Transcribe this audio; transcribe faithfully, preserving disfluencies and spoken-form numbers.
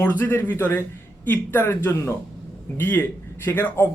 মসজিদের ভিতরে ইফতারের জন্য গিয়ে সেখানে।